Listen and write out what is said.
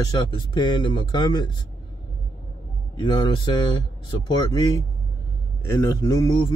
App is pinned in my comments. You know what I'm saying? Support me in the new movement.